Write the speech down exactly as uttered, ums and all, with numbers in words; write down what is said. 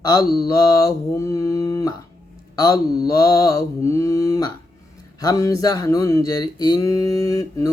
আল্লাহুম্মা, আল্লাহুম্মা। হামজা নুন জের ইন।